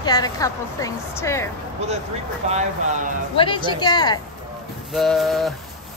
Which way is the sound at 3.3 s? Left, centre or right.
Centre.